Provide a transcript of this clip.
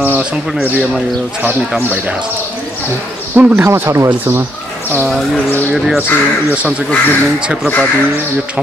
सम्पूर्ण एरियामा यो छर्ने काम भइरहेको छ। कुन कुन ठाउँमा छर्नु भयो अहिलेसम्म? यो एरिया चाहिँ यो सञ्चयकोष बिल्डिङ, क्षेत्रपाटी, यो ठाउँ।